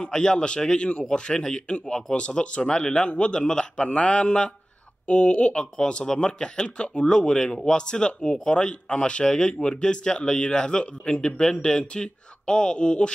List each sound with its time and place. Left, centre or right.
0.0 s speech: centre
2.1 s speech: left